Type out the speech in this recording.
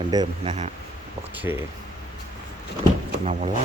มือนเดิมนะฮะ โอเค นาวาร่า